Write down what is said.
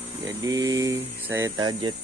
Jadi saya target.